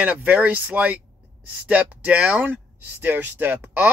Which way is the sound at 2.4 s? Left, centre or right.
Right.